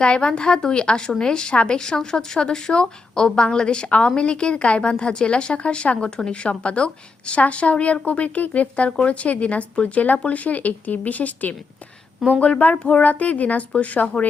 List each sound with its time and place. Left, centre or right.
0.0 s a woman's voice: centre